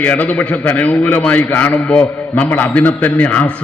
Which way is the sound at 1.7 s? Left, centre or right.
Centre.